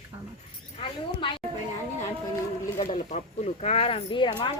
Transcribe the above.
వాళ్ళు అన్ని నానిపోయినాయి. ఉల్లిగడ్డలు, పప్పులు, కారం, బీరం.